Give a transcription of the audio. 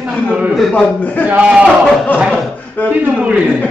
피눈물. 맞네. 야, 피눈물이네.